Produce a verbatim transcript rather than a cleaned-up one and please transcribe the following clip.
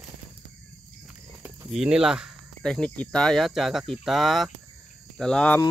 Inilah teknik kita ya, cara kita dalam.